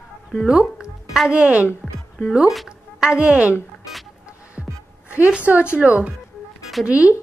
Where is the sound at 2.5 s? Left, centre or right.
Centre.